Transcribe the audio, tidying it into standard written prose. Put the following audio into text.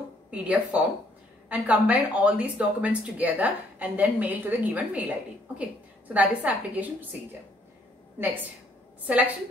PDF form and combine all these documents together and then mail to the given mail ID. Okay, so that is the application procedure. Next, selection.